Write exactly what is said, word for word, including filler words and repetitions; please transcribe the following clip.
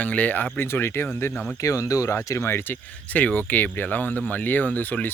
அப்படின்னு சொல்லிட்டு வந்து நமக்கே வந்து ஒரு ஆச்சரியமாயிடுச்சு. சரி ஓகே, இப்படியெல்லாம் வந்து மல்லியே வந்து சொல்லி.